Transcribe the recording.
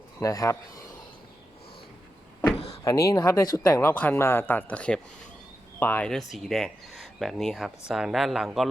นะครับ อันนี้นะครับได้ชุดแต่งรอบคันมาตัดตะเข็บ ปลายด้วยสีแดงแบบนี้ครับทางด้านหลังก็